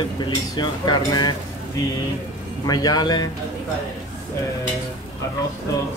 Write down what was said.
Bellissima, carne di maiale, arrosto.